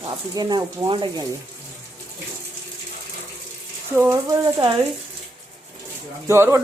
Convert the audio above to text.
കാപ്പിക്ക് എന്നാ ഉപ്പുമാവ് ഉണ്ടാക്കിയാൽ മതി. ചോറ് കറി ചോറ്.